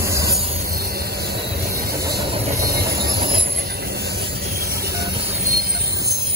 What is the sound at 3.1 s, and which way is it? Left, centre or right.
Train, right.